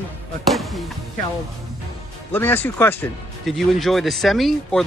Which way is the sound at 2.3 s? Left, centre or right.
Centre.